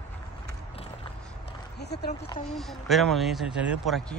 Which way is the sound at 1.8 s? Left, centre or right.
Left.